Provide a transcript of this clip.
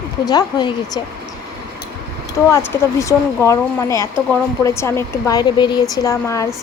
পূজা হয়ে গেছে। তো আজকে তো ভীষণ গরম, মানে এত গরম পড়েছে, আমি একটু বাইরে বেরিয়েছিলাম আর।